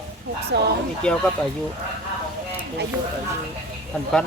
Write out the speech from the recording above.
62 เกี่ยวกับอายุ อายุ คันฝัน